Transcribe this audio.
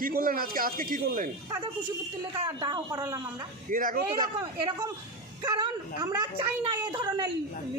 কি করলেন আজকে? আজকে কি করলেন? তাদের কুশপুত্তলিকা দাহ করালাম আমরা। এর আগেও তো এরকম, কারণ আমরা চাই না এ ধরনের।